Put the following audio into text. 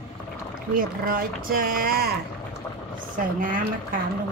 เรียบร้อยจ้า ใส่น้ำมะขามลง